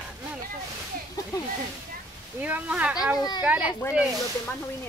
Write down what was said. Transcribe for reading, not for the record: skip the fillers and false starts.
No, no. Íbamos a buscar este. Bueno, y los demás no vinieron.